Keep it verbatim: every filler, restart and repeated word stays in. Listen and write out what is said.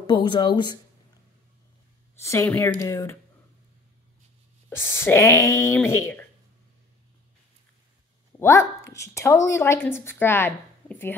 Bozos. Same here, dude. Same here. Well, you should totally like and subscribe if you